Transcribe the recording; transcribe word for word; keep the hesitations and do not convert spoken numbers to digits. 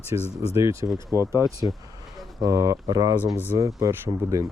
Ці здаються в експлуатацію е, разом з першим будинком.